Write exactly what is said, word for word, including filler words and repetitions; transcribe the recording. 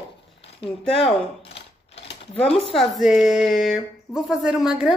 Então, vamos fazer... Vou fazer uma